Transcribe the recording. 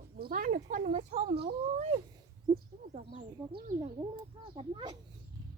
มื้อวานน่ะคนมาชมโอ้ย ดอกไม้บ่งามแล้วยังมาพากันมา